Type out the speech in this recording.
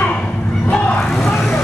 1.